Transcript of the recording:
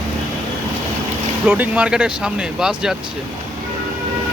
Floating মার্কেটের সামনে বাস যাচ্ছে।